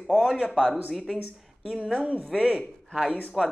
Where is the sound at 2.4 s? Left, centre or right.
Centre.